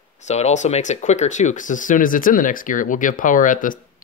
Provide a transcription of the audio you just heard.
So it also makes it quicker too, because as soon as it's in the next gear, it will give power at the